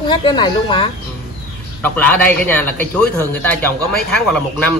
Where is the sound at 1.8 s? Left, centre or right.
Centre.